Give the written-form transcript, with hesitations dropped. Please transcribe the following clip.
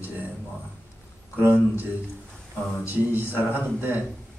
이제 뭐 그런 이제 지인시사를 하는데.